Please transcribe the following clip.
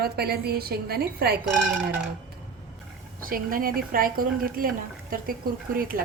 सर्वात पहिल्यांदा हे शेंगदाणे फ्राय करून घेणार आहोत. शेंगदाणे आधी फ्राय करून घेतले ना तर ते कुरकुरीत लागतात.